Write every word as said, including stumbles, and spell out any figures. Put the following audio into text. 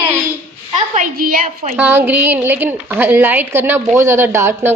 F I G F I. हाँ, green, लेकिन light करना, बहुत ज़्यादा डार्क ना।